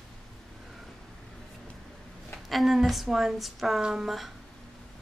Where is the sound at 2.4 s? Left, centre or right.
Centre.